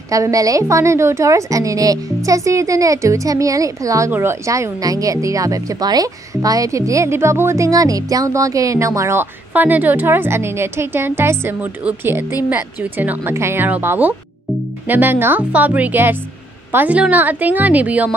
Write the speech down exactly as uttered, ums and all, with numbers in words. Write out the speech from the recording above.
ဒါပေမဲ့လည်း Fernando Torres အနေနဲ့ Chelsea အသင်းနဲ့အတူ Champions League ဖလားကိုတော့ရယူနိုင်ခဲ့သေးတာပဲဖြစ်ပါတယ်။ဘာပဲဖြစ်ဖြစ် လီဗာပူးအသင်းကနေပြောင်းသွားခဲ့တဲ့နောက်မှာတော့ Fernando Torres အနေနဲ့ထိပ်တန်းတိုက်စစ်မှူးတူအဖြစ်အသိအမှတ်ပြုခြင်းတော့မခံရတော့ပါဘူး။နံပါတ်ငါး Fabregas။ ဘာစီလိုနာအသင်းကနေပြီးတော့